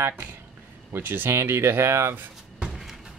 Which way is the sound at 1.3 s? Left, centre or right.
Right.